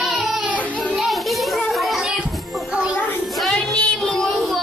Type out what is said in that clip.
I need more.